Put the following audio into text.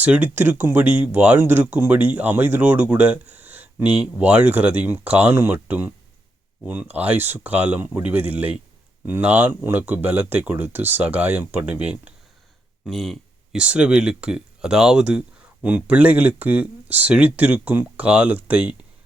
செழித்திருக்கும்படி, வாழ்ந்திருக்கும்படி, அமைதலோடு கூட நீ வாழுகிறதையும் காணும் மட்டும் உன் ஆயுசு காலம் முடிவதில்லை. நான் உனக்கு பலத்தை கொடுத்து சகாயம் பண்ணுவேன். நீ இஸ்ரவேலுக்கு, அதாவது உன் பிள்ளைகளுக்கு செழித்திருக்கும் காலத்தை.